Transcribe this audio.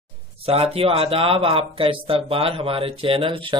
साथियों आदाब, आपका इस्तकबाल हमारे चैनल।